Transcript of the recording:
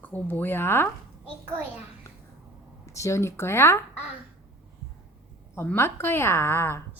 그거 뭐야? 이거야. 지연이 거야? 아. 엄마 거야.